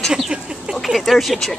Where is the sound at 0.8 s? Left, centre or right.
Centre.